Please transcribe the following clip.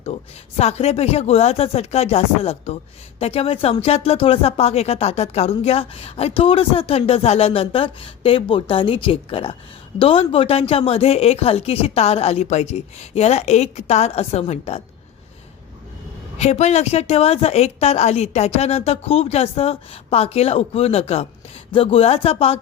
साखरेपेक्षा गुळाचा चटका जास्त लागतो. त्याच्यामुळे चमच्यातला थोडासा पाक एका ताटात काढून घ्या आणि थोडंसं थंड झाल्यानंतर ते बोटांनी चेक करा. दोन बोटांच्या मध्ये एक हलकीशी तार आली पाहिजे, याला एक तार असं म्हणतात. हे पण लक्षात ठेवा, जर एक तार आली त्याच्यानंतर खूप जास्त पाकेला उकळू नका. जर गुळाचा पाक